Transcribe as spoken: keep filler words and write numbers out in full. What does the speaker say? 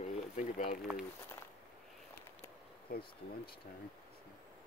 Think about it, we're close to lunchtime. So.